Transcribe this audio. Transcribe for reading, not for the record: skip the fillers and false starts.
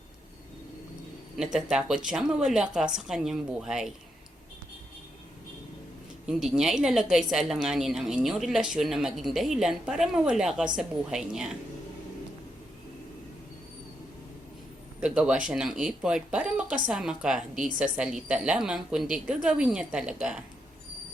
Natatakot siyang mawala ka sa kanyang buhay. Hindi niya ilalagay sa alanganin ang inyong relasyon na maging dahilan para mawala ka sa buhay niya. Gagawa siya ng effort para makasama ka, di sa salita lamang kundi gagawin niya talaga.